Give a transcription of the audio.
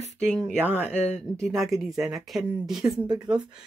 Lifting, ja, die Nageldesigner kennen diesen Begriff.